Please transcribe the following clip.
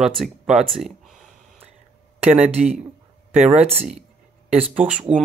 Party. Kennedy Peretti, a spokeswoman.